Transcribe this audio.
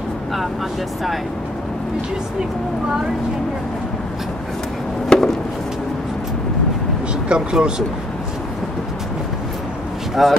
On this side. Could you speak a little louder? You can't hear. You should come closer.